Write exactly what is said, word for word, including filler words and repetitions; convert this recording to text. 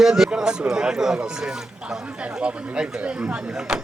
వస్తున్నాడు, ఆటో దాకా వస్తున్నాడు.